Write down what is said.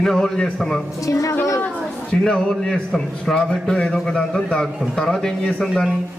చిన్న హోల్ చేస్తామా? చిన్న హోల్ చేస్తాం, స్ట్రా పెట్టు ఏదో ఒక దాంతో తాగుతాం. తర్వాత ఏం చేస్తాం దాన్ని?